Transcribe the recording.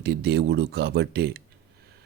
దేవుడు కాబట్టే.